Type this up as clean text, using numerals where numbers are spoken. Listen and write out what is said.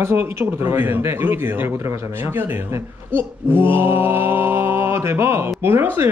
가서 이쪽으로 들어가야 되는데 여기 열고 들어가잖아요. 신기하네요. 네. 우와, 대박. 뭐 해놨어요?